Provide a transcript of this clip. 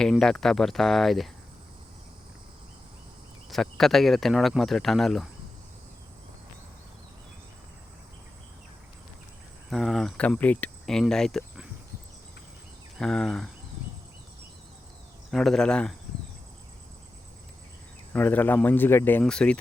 ಎಂಡಾಗ್ತಾ ಬರ್ತಾ ಇದೆ. ಸಖತ್ತಾಗಿರುತ್ತೆ ನೋಡೋಕೆ ಮಾತ್ರ ಟನಲ್ಲು. ಹಾಂ, ಕಂಪ್ಲೀಟ್ ಎಂಡ್ ಆಯಿತು. ಹಾಂ, ನೋಡಿದ್ರಲ್ಲ ಮಂಜುಗಡ್ಡೆ ಹೆಂಗೆ ಸುರಿತಾ.